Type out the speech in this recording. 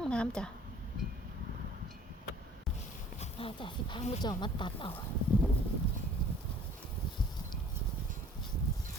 งามจ้ะ มาจ้ะ สิพาหมู่เจ้ามาตัดเอา